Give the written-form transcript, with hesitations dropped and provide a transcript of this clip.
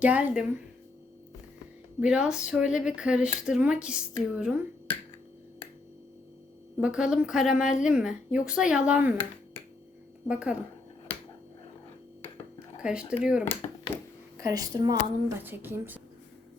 Geldim. Biraz şöyle bir karıştırmak istiyorum. Bakalım karamelli mi yoksa yalan mı? Bakalım. Karıştırıyorum. Karıştırma anımı da çekeyim.